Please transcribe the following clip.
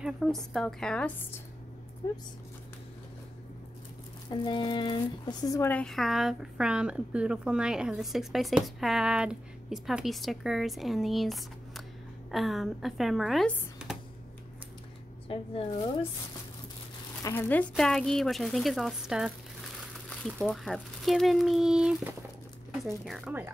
I have from Spellcast. Oops. And then this is what I have from Bootiful Night. I have the 6x6 pad, these puffy stickers, and these ephemeras. So I have those. I have this baggie, which I think is all stuff people have given me. What's in here? Oh my